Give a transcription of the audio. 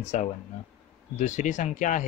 55. दुसरी संख्या आहे.